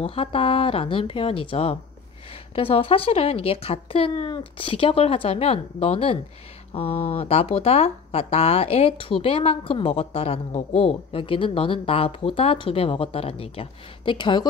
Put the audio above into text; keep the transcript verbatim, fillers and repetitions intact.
하다라는 표현이죠. 그래서 사실은 이게 같은 직역을 하자면 너는 어, 나보다, 그러니까 나의 두 배만큼 먹었다라는 거고 여기는 너는 나보다 두 배 먹었다라는 얘기야. 근데 결국.